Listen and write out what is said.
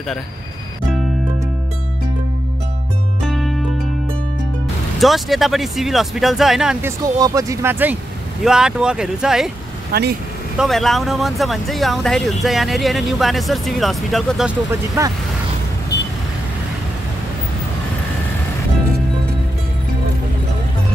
तर जस्ट यतापट्टि civil hospital छ हैन, अनि त्यसको अपोजिटमा चाहिँ यो आर्ट वर्कहरू छ है। अनि तपाईहरुलाई आउन मन छ भने चाहिँ यो आउँदाखेरि हुन्छ यहाँनिर हैन, न्यू बानेश्वर सिभिल हस्पिटलको जस्ट अपोजिटमा।